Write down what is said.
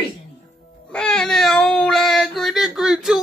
Man, that old ass grease, this grease too.